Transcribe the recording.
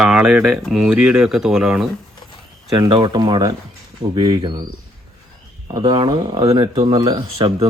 കാളയുടെ മൂരിയുടെയൊക്കെ തോലാണ് ചെണ്ടകൊട്ടം ആടാൻ ഉപയോഗിക്കുന്നത്. അതാണ് അതിന് ഏറ്റവും നല്ല ശബ്ദം.